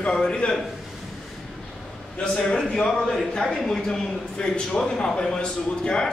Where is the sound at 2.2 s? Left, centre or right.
Centre.